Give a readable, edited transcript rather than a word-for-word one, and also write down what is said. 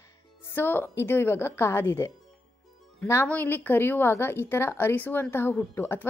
So ಇದು ಇವಾಗ ಕಾದಿದೆ. ನಾವು ಇಲ್ಲಿ ಕರಿಯುವಾಗ ಈ ಥರ ಅರಿಸುವಂತಹ ಹುಟ್ಟು ಅಥವಾ